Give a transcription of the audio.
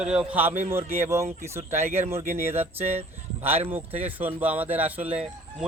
Fermi মুরগি এবং কিছু টাইগার মুরগি নিয়ে যাচ্ছে। ভাইয়ের মুখ থেকে শুনবো আমাদের আসলে।